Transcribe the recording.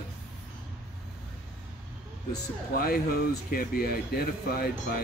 The supply hose can be identified by